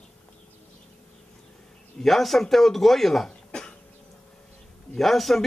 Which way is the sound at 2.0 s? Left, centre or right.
Centre.